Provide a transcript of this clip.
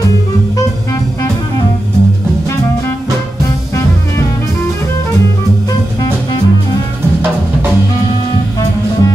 (no speech)